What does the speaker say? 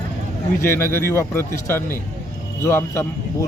विजयनगर युवा प्रतिष्ठानने जो आमचा बोल.